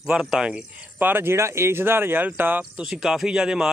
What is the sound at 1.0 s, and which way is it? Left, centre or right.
Speech, right.